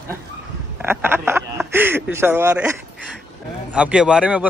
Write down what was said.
शर्मा रहे। आपके बारे में बस।